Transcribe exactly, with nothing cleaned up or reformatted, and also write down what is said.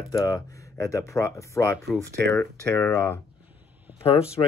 The at the fraud proof tear tear uh, perfs right.